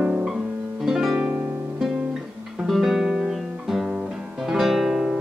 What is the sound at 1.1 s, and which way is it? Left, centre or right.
Music, centre.